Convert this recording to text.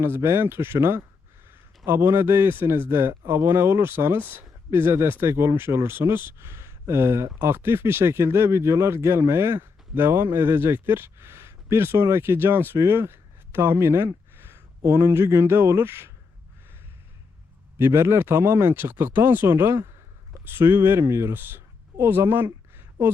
Beğen tuşuna, abone değilseniz de abone olursanız bize destek olmuş olursunuz. Aktif bir şekilde videolar gelmeye devam edecektir. Bir sonraki can suyu tahminen 10. günde olur. Biberler tamamen çıktıktan sonra suyu vermiyoruz. O zaman.